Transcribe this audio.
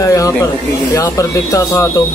यहाँ पर दिखता था तो।